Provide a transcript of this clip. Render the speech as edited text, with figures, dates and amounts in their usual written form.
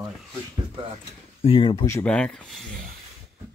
I pushed it back. You're going to push it back? Yeah.